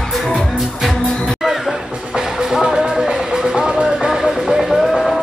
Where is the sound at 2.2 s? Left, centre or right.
Centre.